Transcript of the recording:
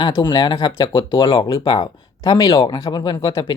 5 ทุ่มแล้วนะครับ จะกดตัวหลอกหรือเปล่า ถ้าไม่หลอกนะครับเพื่อนๆก็จะเป็น